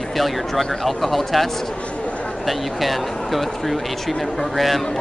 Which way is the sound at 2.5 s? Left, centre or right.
Centre.